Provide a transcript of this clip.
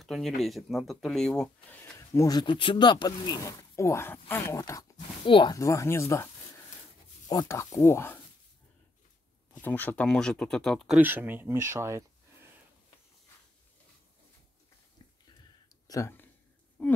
Кто не лезет. Надо то ли его, может, вот сюда подвинуть. О, а ну вот так. О, два гнезда. Вот так, о. Потому что там, может, вот эта вот крыша мешает. Так. Ну,